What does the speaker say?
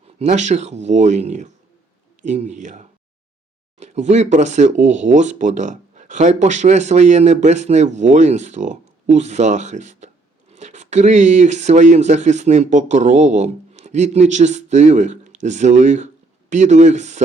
наших воїнів ім'я. Випроси у Господа, хай пошле своє небесне воїнство у захист, вкриє їх своїм захисним покровом від нечестивих, злих, підлих.